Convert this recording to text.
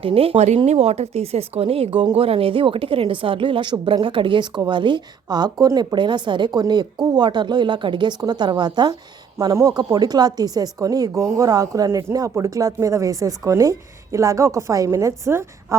మరిన్ని వాటర్ తీసేసుకొని ఈ గోంగూర అనేది 1కి 2 సార్లు ఇలా శుభ్రంగా కడిగేసుకోవాలి. ఆకుకూరను ఎప్పుడైనా సరే కొన్ని ఎక్కువ వాటర్లో ఇలా కడిగేసుకున్న తర్వాత మనము ఒక పొడి క్లాత్ తీసేసుకొని ఈ గోంగూర ఆకులన్నిటిని ఆ పొడి క్లాత్ మీద వేసేసుకొని ఇలాగ ఒక 5 మినిట్స్ ఆ